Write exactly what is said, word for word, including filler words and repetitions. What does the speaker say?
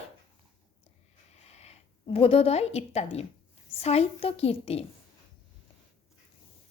বোধোদয় ইত্যাদি। সাহিত্য কীর্তি।